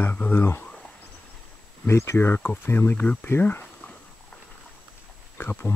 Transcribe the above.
Have a little matriarchal family group here. A couple.